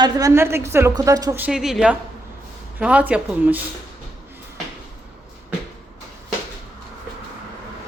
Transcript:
Merdivenler de güzel, o kadar çok şey değil ya. Rahat yapılmış.